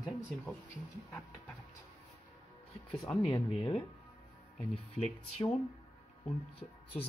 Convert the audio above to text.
Klein bisschen rausgeschnitten, abgepackt. Trick fürs Annähern wäre eine Flexion und zusammen.